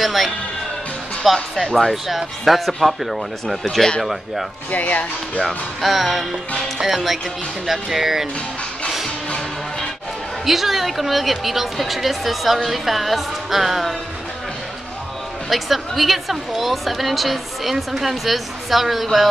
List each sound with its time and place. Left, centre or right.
0.0 s a man's voice: centre
4.6 s speech: left
5.8 s a woman's voice: centre
10.4 s a woman's voice: centre
15.5 s a woman's voice: centre